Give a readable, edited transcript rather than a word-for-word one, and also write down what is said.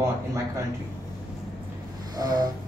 Born in my country.